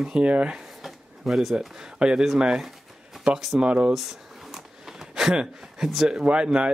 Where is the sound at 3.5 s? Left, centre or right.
Right.